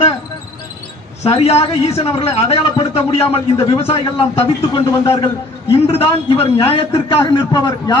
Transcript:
சரியாக ஈசன் அவர்களை அடையாளப்படுத்த முடியாமல் இந்த விவசாயிகள் எல்லாம் தவித்துக் கொண்டு வந்தார்கள். இன்றுதான் இவர் நியாயத்திற்காக நிற்பவர்.